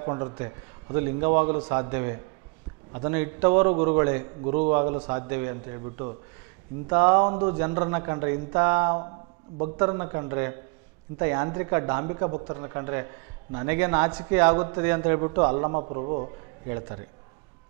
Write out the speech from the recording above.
ಕೊಂಡಿರುತ್ತೆ, ಅದು ಲಿಂಗವಾಗಲು ಸಾಧ್ಯವೇ? ಅದನ್ನು ಇಟ್ಟವರು ಗುರುಗಳೇ, ಗುರುವಾಗಲು ಸಾಧ್ಯವೇ ಅಂತ ಹೇಳ್ಬಿಟ್ಟು ಇಂಥ ಒಂದು ಜನರನ್ನು ಕಂಡ್ರೆ, ಇಂಥ ಭಕ್ತರನ್ನು ಕಂಡ್ರೆ, ಇಂಥ ಯಾಂತ್ರಿಕ ಡಾಂಬಿಕ ಭಕ್ತರನ್ನು ಕಂಡ್ರೆ ನನಗೆ ನಾಚಿಕೆ ಆಗುತ್ತದೆ ಅಂತ ಹೇಳ್ಬಿಟ್ಟು ಅಲ್ಲಮ ಪ್ರಭು ಹೇಳ್ತಾರೆ.